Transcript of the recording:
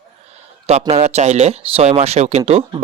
তো আপনারা চাইলে 6 মাসেও কিন্তু।